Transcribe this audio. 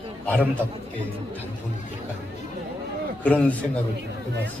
아름답게 단통이 될까 그런 생각을 좀 해봤습니다.